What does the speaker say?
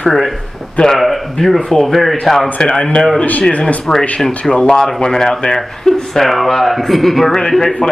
Pruitt, the beautiful, very talented. I know that she is an inspiration to a lot of women out there. So we're really grateful to